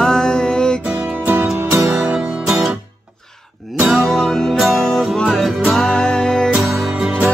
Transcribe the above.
Like. No one knows what it's like.